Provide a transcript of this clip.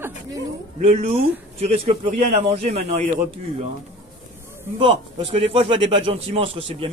Le loup. Le loup, tu risques plus rien à manger maintenant, il est repu. Hein. Bon, parce que des fois je vois des bas de gentils monstres, c'est bien.